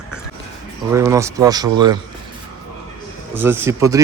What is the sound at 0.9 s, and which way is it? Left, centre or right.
Speech, centre.